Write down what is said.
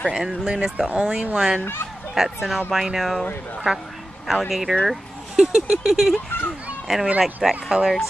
And Luna's the only one that's an albino croc alligator. And we like that color.